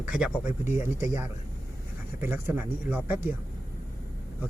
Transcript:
ขยับออกไปพอดี อันนี้จะยากเลยนะครับจะเป็นลักษณะนี้รอแป๊บเดียว